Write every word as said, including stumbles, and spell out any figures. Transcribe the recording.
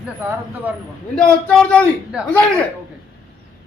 ഇല്ല സാർ, എന്ത് പറഞ്ഞു? നിന്റെ ഒച്ച കുറച്ചാ മതി. മനസ്സിലായില്ലേ? ഓക്കെ.